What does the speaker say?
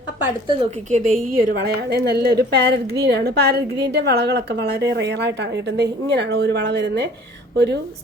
അപ്പം അടുത്ത നോക്കിക്കേ, ദേ ഈ ഒരു വളയാണ്. നല്ലൊരു പാരറ്റ് ഗ്രീൻ ആണ്. പാരറ്റ് ഗ്രീന്റെ വളകളൊക്കെ വളരെ റെയറായിട്ടാണ് കിട്ടുന്നത്. ഇങ്ങനെയാണ് ഒരു വള വരുന്നത്. ഒരു